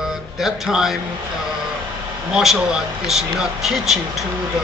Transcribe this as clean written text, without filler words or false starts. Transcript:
That time, martial art is not teaching to the